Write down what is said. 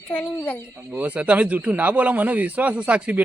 બહુ સરસ. તમે જૂઠું ના બોલો, મને વિશ્વાસ છે સાક્ષી.